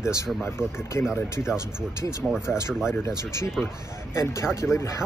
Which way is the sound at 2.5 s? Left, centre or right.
Centre.